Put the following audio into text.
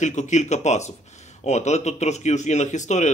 Тілько кілька пасув. От, але тут трошки уж інна історія.